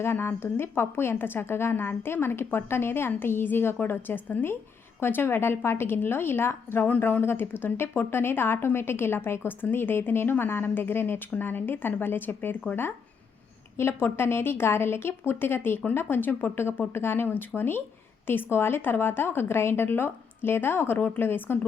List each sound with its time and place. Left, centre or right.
0.0 s a woman's voice: left
13.7 s a woman's voice: left